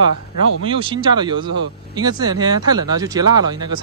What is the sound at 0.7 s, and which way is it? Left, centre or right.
Speech, centre.